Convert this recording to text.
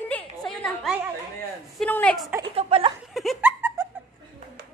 Hindi, sa'yo na. Ay. Sa'yo na yan. Sinong next? Ay, ikaw pala.